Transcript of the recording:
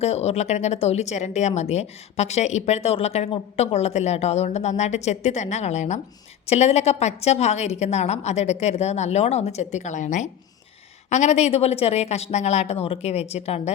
ഉരുളക്കിഴങ്ങിന്റെ തൊലി ചിരണ്ടിയാൽ മതിയേ. പക്ഷേ ഇപ്പോഴത്തെ ഉരുളക്കിഴങ്ങ് ഒട്ടും കൊള്ളത്തില്ല കേട്ടോ. അതുകൊണ്ട് നന്നായിട്ട് ചെത്തി തന്നെ കളയണം. ചിലതിലൊക്കെ പച്ച ഭാഗം ഇരിക്കുന്ന കാണാം, അതെടുക്കരുത്, നല്ലോണം ഒന്ന് ചെത്തി കളയണേ. അങ്ങനെ ദേ ഇതുപോലെ ചെറിയ കഷ്ണങ്ങളായിട്ട് നുറുക്കി വെച്ചിട്ടുണ്ട്.